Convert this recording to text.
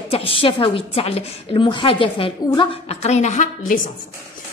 تاع الشفوي تاع المحادثة الأولى قريناها les enfants.